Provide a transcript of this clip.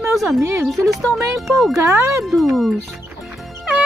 Meus amigos, eles estão meio empolgados.